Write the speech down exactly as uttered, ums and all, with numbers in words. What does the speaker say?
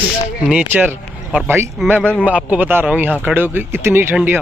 Nature. और भाई मैं, मैं आपको बता रहा हूँ, यहाँ खड़े होकर इतनी ठंडी।